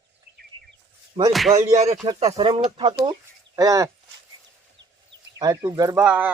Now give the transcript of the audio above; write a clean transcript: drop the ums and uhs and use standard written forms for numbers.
મારી બાયડી હારે ઠેકતા શરમ નથી થતું? અહીંયા આ તું ગરબા.